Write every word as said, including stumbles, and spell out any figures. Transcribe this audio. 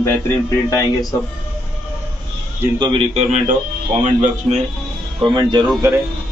बेहतरीन प्रिंट आएंगे सब। जिनको भी रिक्वायरमेंट हो कमेंट बॉक्स में कमेंट जरूर करें।